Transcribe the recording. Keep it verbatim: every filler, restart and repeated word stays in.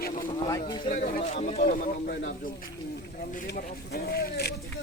Ama to naman omrai na jum.